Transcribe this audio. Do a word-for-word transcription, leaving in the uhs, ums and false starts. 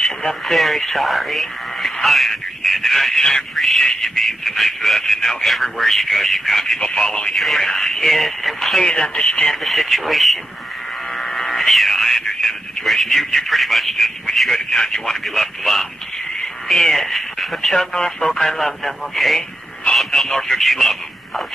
I'm very sorry. I understand, and I, and I appreciate you being so nice with us. And know everywhere you go, you've got people following you around. Yes, and please understand the situation. Yeah, I understand the situation. You, you pretty much just, when you go to town, you want to be left alone. Yes. But tell Norfolk I love them, okay? I'll tell Norfolk you love them.